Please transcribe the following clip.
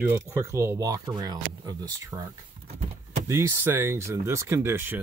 Do a quick little walk around of this truck. These things in this condition.